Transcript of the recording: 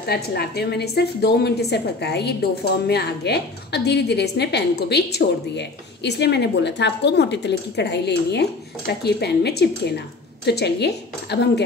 चलाते हुए मैंने सिर्फ 2 मिनट इसे पकाया, ये डो फॉर्म में आ गया है और धीरे धीरे इसने पैन को भी छोड़ दिया है। इसलिए मैंने बोला था आपको मोटे तले की कढ़ाई लेनी है ताकि ये पैन में चिपके ना। तो चलिए अब हम।